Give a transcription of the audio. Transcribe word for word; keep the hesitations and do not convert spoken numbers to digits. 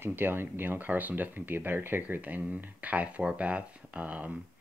I think Daniel, Daniel Carlson will definitely be a better kicker than Kai Forbath. Um,